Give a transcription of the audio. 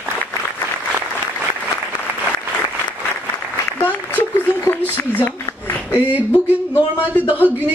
Ben çok uzun konuşmayacağım. Bugün normalde daha güne